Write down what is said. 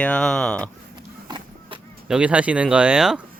여기 사시는 거예요?